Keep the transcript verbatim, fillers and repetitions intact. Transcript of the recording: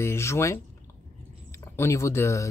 Joints au niveau de,